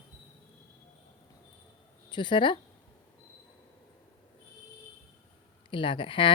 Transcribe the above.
చూసారా? ఇలాగ.